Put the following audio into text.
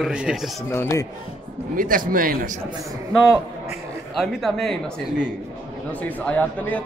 Morjes, no niin. Mitäs meinasit? No, ai mitä meinasin? Niin. No siis ajattelin,